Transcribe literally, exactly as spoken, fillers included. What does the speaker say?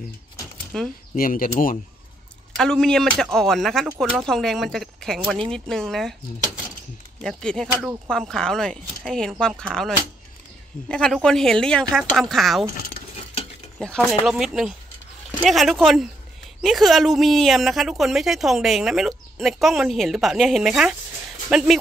เนี่ยมันจะนวล อลูมิเนียมมันจะอ่อนนะคะ ทุกคนเราทองแดงมันจะแข็งกว่านี้นิดนึงนะ เดี๋ยวกรีดให้เขาดูความขาวหน่อย ให้เห็นความขาวหน่อย เนี่ยค่ะทุกคนเห็นหรือยังคะความขาว เดี๋ยวเข้าในร่มนิดนึง เนี่ยค่ะทุกคน นี่คืออลูมิเนียมนะคะ ทุกคนไม่ใช่ทองแดงนะไม่รู้ในกล้องมันเห็นหรือเปล่าเนี่ยเห็นไหมคะ มันมี